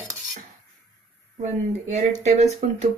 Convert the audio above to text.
ಒಂದು 2 table spoon ತುಪ್ಪ.